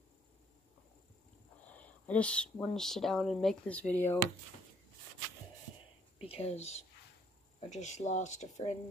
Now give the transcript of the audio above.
I just wanted to sit down and make this video because I just lost a friend.